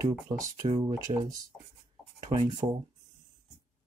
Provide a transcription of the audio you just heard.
2 plus 2, which is 24.